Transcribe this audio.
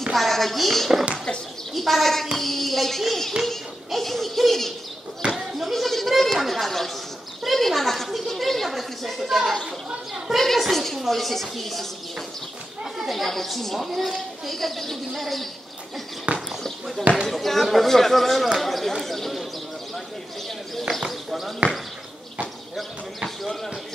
Η παραγωγή, η λαϊκή εκεί έχει μικρύνει. Νομίζω ότι πρέπει να μεγαλώσει. Πρέπει να αναπτυχθεί και πρέπει να βρεθεί στο κέντρο αυτό. Πρέπει να στηριχθούν όλες οι επιχειρήσεις γύρω. Αυτή ήταν η άποψή μου, Όμηρε, και ήταν και τη μέρα. Έχουν μιλήσει όλοι.